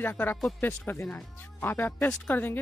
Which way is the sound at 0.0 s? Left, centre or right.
Left.